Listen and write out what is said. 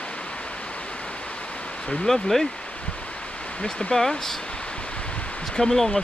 So lovely, Mr. Bass has come along.